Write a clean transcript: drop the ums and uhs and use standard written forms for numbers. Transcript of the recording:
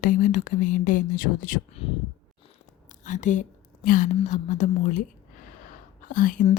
എന്റർടൈൻമെന്റൊക്കെ വേണ്ടേ എന്ന് ചോദിച്ചു. അതെ, ഞാനും സമ്മതം മൂളി. എന്താ?